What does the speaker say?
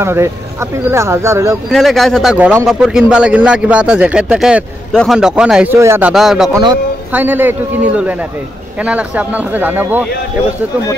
আপি গ'লে হাজাৰ হ'লেও। ফাইনেলি গাইছ, এটা গৰম কাপোৰ কিনিব লাগিল না, কিবা এটা জেকেট টেকেট। তো এখন দোকান আহিছোঁ, ইয়াত দাদাৰ দোকানত। ফাইনেলি এইটো কিনি ল'লো এনেকে। কেনে লাগছে আপোনালোকে জনাব এই বস্তুটো।